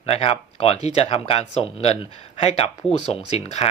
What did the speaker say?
นะครับ ก่อนที่จะทำการส่งเงินให้กับผู้ส่งสินค้า